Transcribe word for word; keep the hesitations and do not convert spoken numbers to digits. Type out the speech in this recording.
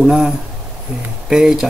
Na bé.